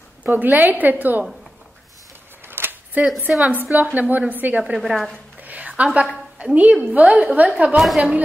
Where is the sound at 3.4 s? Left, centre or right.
Right.